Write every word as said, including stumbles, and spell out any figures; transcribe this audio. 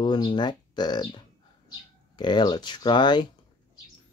Connected. Okay, let's try.